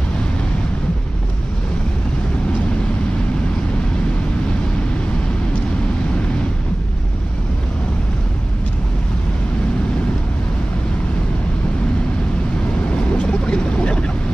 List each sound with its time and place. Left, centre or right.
12.9 s boat: left